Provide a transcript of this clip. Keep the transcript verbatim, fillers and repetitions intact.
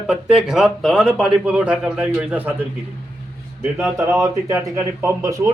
प्रत्येक घरात नळानं पाणी पुरवठा करण्याची योजना सादर केली. बिरनाळ तलावावरती त्या ठिकाणी पंप बसवून.